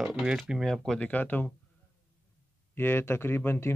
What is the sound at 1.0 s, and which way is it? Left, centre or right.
Speech, left.